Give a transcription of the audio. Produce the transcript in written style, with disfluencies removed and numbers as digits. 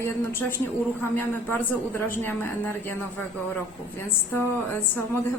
Jednocześnie uruchamiamy, bardzo udrażniamy energię nowego roku, więc to, co mogę